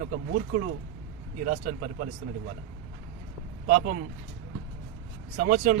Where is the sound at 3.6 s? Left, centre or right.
Right.